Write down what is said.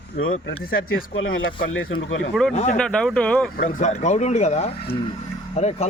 ప్రతిసారి చేసుకోలేం, ఇలా కళ్ళు వేసి వండుకోలేం. ఇప్పుడు చిన్న డౌట్. ఎప్పుడొకసారి. గౌడు ఉండు కదా, అరే.